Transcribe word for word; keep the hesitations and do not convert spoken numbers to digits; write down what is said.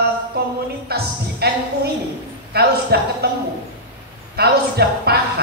Komunitas di N U ini kalau sudah ketemu, kalau sudah paham.